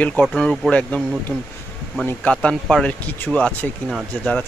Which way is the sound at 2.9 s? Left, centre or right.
Centre.